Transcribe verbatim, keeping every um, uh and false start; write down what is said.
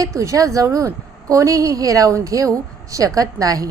तुझ्याजवळून कोणीही हिरावून घेऊ शकत नाही.